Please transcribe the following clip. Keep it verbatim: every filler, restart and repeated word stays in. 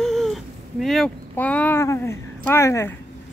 Meu pai. Vai, velho.